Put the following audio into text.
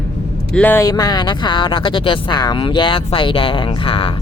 เลยมานะคะ เราก็จะเจอสามแยกไฟแดงค่ะ